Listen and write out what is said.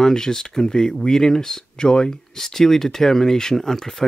Manages to convey weariness, joy, steely determination and profound.